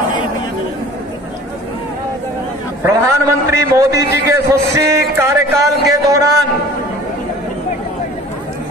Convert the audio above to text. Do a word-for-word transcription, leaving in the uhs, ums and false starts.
प्रधानमंत्री मोदी जी के यशस्वी कार्यकाल के दौरान।